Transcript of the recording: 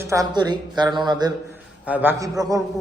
আন্তরিক, কারণ ওনাদের বাকি প্রকল্প।